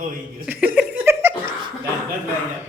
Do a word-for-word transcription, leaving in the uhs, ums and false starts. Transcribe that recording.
હોઈ ગયો. દાળ ભાત લાવી.